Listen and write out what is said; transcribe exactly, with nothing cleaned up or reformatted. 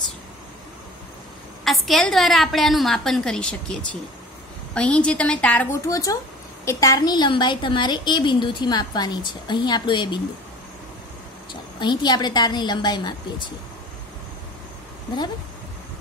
આ સ્કેલ દ્વારા આપણે આનું માપન કરી શકીએ છીએ. અહીં જે તમે તાર ગોઠવો છો એ તારની લંબાઈ તમારે એ બિંદુથી માપવાની છે. અહીં આપણું એ બિંદુ, ચાલો અહીંથી આપણે તારની લંબાઈ માપીએ છીએ, બરાબર?